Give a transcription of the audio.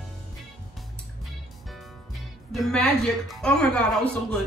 The magic. Oh my God, that was so good.